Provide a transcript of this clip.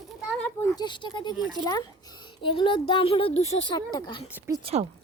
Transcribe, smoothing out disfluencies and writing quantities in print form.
আমরা 50 টাকা দিয়ে কিনেছিলাম, এগুলোর দাম হলো 260 টাকা। পিছাও।